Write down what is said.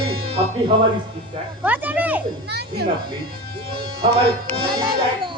আপনি আমার স্ক্রিপ্টটা না প্লিজ, আমার।